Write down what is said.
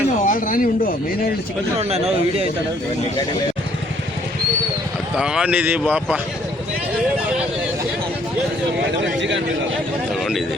వాళ్ళు రాని ఉండు మెయిన్ వాళ్ళు. ತಗೊಂಡಿದ್ದೀವಿ ಬಾಪ, ತಗೊಂಡಿದ್ದೀವಿ.